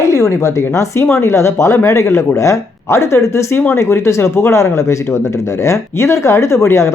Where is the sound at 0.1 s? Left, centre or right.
Left.